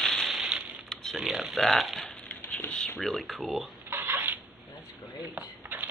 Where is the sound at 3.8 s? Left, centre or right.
Right.